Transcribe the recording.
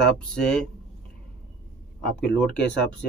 हिसाब से, आपके लोड के हिसाब से।